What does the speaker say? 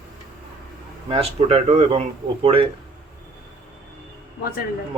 Mashed potato এবং ওপরে mozzarella.